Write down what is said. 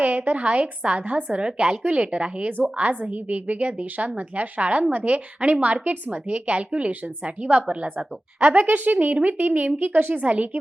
तर हा एक साधा सरळ कॅल्क्युलेटर आहे, जो आजही वेगवेगळ्या देशांमधल्या शाळांमध्ये आणि मार्केट्समध्ये कॅल्क्युलेशनसाठी वापरला जातो. अबॅकसची निर्मिती नेमकी कशी झाली?